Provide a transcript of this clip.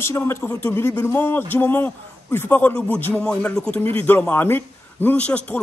Si nou mèt kotomili, bin nou manz, di moman, i fo pa rod lo bout, di moman i mèt lo kotomili dan lo marmit, nou, nou shèrsh tro lo